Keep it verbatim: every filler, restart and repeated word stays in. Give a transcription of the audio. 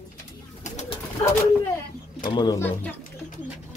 Aman be. Aman Allah'ım.